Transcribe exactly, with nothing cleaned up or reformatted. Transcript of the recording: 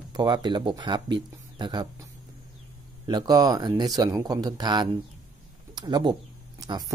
เพราะว่าเป็นระบบ half bridge นะครับ แล้วก็ในส่วนของความทนทานระบบ